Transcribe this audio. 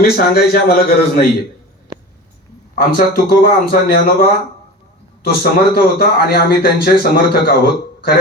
तुम्ही सांगायची आम्हाला गरज नाहीये. आमचा तुकोबा, आमचा ज्ञानोबा तो समर्थ होता आणि आम्ही त्यांचे समर्थक आहोत. खऱ्या.